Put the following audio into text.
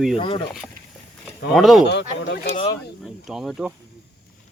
Tomato দেবো, tomato.